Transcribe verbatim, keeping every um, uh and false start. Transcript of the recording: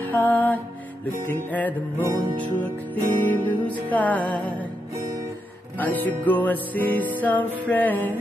High, looking at the moon through a clear blue sky. I should go and see some friends.